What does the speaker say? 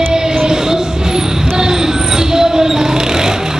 そして一旦指導によります。